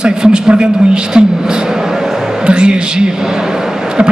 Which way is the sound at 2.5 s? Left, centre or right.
Right.